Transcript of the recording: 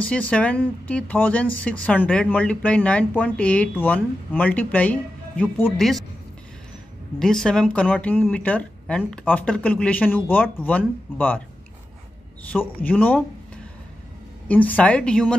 See 70,600 multiply 9.81 multiply, you put this mm converting meter, and after calculation you got 1 bar. So you know inside human